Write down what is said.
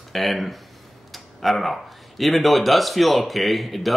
And I don't know. Even though it does feel okay, it